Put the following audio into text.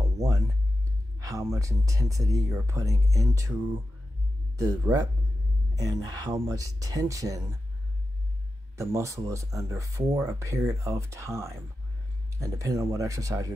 One, how much intensity you're putting into the rep and how much tension the muscle is under for a period of time. And depending on what exercise you're